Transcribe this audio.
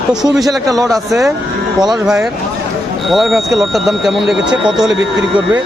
তো সুবিশাল একটা লট আছে পলাশ ভাইয়ের। পলাশ ভাই আজকে লটটার দাম কেমন রেখেছে, কত হলে বিক্রি করবে?